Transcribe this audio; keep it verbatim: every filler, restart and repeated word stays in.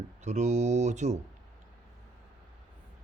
두루주.